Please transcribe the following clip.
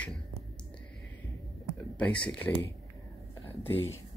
Basically, the